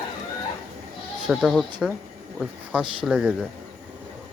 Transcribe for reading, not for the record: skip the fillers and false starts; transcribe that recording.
সেটা হচ্ছে ওই ফাঁস লেগে যায়।